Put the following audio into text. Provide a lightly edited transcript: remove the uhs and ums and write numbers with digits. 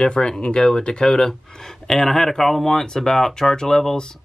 Different and go with Dakota. And I had to call them once about charge levels.